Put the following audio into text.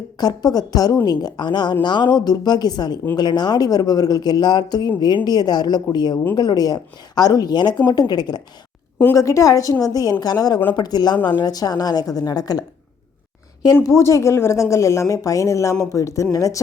கற்பக தரு நீங்கள். ஆனால் நானோ துர்பாக்கியசாலி. உங்களை நாடி வருபவர்களுக்கு எல்லாத்துக்கும் வேண்டியதை அருளக்கூடிய உங்களுடைய அருள் எனக்கு மட்டும் கிடைக்கல. உங்ககிட்ட அழைச்சின்னு வந்து என் கணவரை குணப்படுத்திடலாம்னு நான் நினச்சேன். ஆனால் எனக்கு அது நடக்கலை. என் பூஜைகள் விரதங்கள் எல்லாமே பயனில்லாமல் போயிடுதுன்னு நினச்ச.